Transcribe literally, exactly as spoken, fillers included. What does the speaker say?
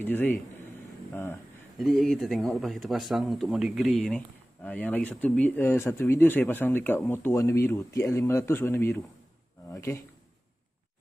Kerja saya. Ha, jadi kita tengok lepas kita pasang untuk model grey ni. Ha, yang lagi satu uh, satu video saya pasang dekat motor warna biru, T L lima ratus warna biru. Ha, okey.